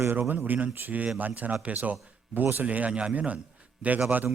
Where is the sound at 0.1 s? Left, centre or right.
Right.